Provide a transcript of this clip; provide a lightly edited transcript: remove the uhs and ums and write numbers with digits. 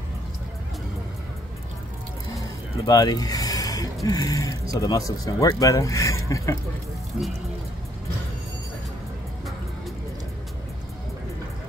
The body, so the muscles can work better.